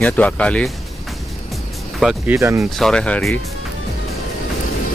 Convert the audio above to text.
Dua kali, pagi dan sore hari.